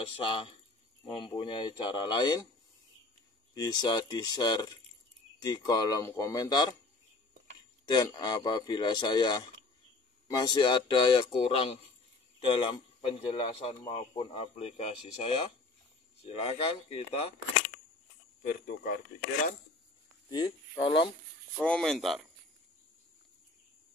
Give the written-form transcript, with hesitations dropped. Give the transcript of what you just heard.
Mempunyai cara lain, bisa di-share di kolom komentar. Dan apabila saya masih ada yang kurang dalam penjelasan maupun aplikasi saya, silakan kita bertukar pikiran di kolom komentar.